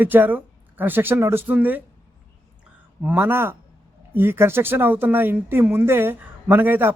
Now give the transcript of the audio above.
ఇచ్చారు. కన్స్ట్రక్షన్ నడుస్తుంది. మన ఈ కన్స్ట్రక్షన్ అవుతున్న ఇంటి ముందే మనకైతే.